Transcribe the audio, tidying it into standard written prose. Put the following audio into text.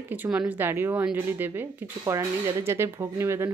কিছু মানুষ দাঁড়িয়েও অঞ্জলি দেবে, কিছু করার নেই, যাদের যাদের ভোগ নিবেদন।